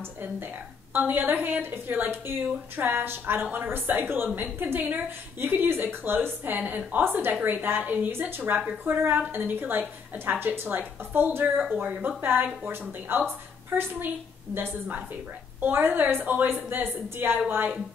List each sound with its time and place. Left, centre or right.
0.9 s a woman's voice: right
12.2 s a woman's voice: right